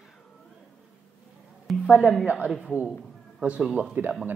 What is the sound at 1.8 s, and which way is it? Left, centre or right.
A woman's voice, right.